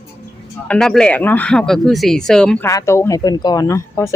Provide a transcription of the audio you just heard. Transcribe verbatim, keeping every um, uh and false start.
อันดับแรกเนาะเฮาก็คือสิเสริมขาโต๊ะให้เพิ่นก่อนเนาะพอ.